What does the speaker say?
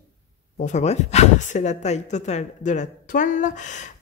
Bon, enfin bref, c'est la taille totale de la toile.